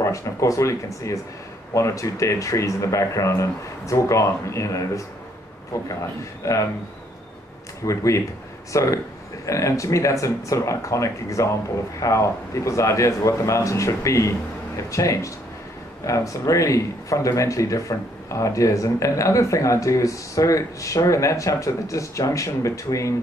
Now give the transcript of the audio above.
And of course, all you can see is one or two dead trees in the background, and it's all gone. You know, this poor guy. He would weep. So, and to me, that's a sort of iconic example of how people's ideas of what the mountain should be have changed. Some really fundamentally different ideas. And the other thing I do is show in that chapter the disjunction between